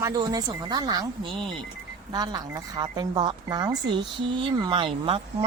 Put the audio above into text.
มาดูในส่วนของด้านหลังนี่ด้านหลังนะคะ เป็นเบาะหนังสีครีมใหม่ม